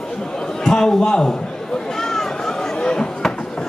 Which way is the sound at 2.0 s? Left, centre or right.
Centre.